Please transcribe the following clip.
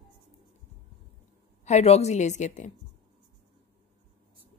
Hydroxylase कहते हैं।